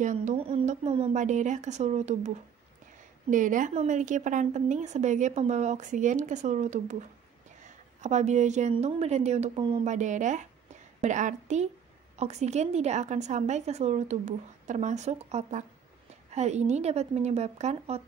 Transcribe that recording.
Jantung untuk memompa darah ke seluruh tubuh. Darah memiliki peran penting sebagai pembawa oksigen ke seluruh tubuh. Apabila jantung berhenti untuk memompa darah, berarti oksigen tidak akan sampai ke seluruh tubuh, termasuk otak. Hal ini dapat menyebabkan otak